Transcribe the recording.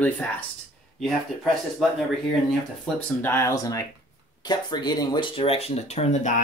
Really fast. You have to press this button over here and then you have to flip some dials, and I kept forgetting which direction to turn the dial.